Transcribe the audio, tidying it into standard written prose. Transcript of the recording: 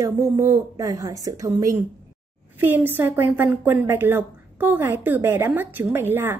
Mưu mô đòi hỏi sự thông minh. Phim xoay quanh Văn Quân Bạch Lộc, cô gái từ bé đã mắc chứng bệnh lạ.